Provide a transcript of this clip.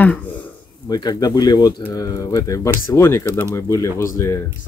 Мы когда были вот в Барселоне, когда мы были возле